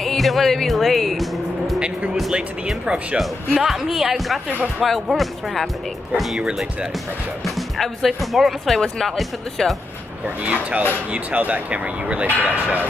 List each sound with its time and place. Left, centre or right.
0.0 s speech: centre
2.3 s speech: centre
3.2 s speech: centre
4.5 s speech: right
5.0 s speech: centre
6.4 s speech: centre
7.4 s speech: centre
10.2 s speech: right